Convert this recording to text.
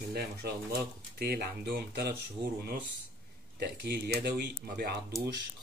بسم الله ما شاء الله، كوكتيل عندهم 3 شهور ونص، تأكيل يدوي، ما بيعضوش.